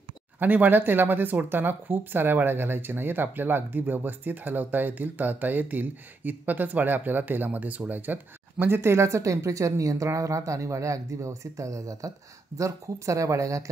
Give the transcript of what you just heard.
आणि वड्या तेलामध्ये सोडताना खूप साऱ्या वड्या घालायच्या नाहीत, आपल्याला अगदी व्यवस्थित हलवता येतील, तळता येतील इतपतच वड्या आपल्याला तेलामध्ये सोडायच्यात. म्हणजे तेलाचं टेम्परेचर नियंत्रणात राहतं आणि वड्या अगदी व्यवस्थित तळल्या जातात. जर खूप साऱ्या वड्या घातल्या